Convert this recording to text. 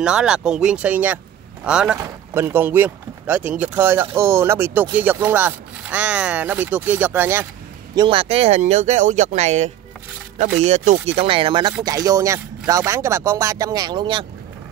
Nó là còn nguyên si nha. Đó, nó bình còn nguyên. Để tiện giật hơi thôi. Ồ, nó bị tuột dây giật luôn rồi. À, nó bị tuột dây giật rồi nha. Nhưng mà cái hình như cái ổ giật này nó bị tuột gì trong này mà nó cũng chạy vô nha. Rồi bán cho bà con 300.000 luôn nha.